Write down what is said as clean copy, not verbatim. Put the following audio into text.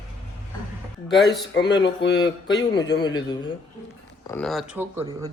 Guys, અમે લોકોએ કયું જમી લીધું છે અને આ છોકરીઓ.